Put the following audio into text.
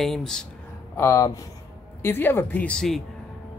Games. If you have a PC,